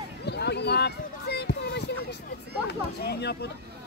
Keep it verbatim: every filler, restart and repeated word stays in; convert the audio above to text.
Браво, Макс. Лінія под...